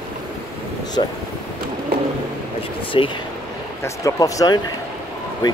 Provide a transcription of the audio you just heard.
So, as you can see, that's the drop-off zone. We